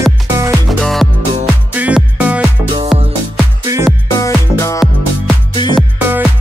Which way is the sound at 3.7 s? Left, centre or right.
Centre.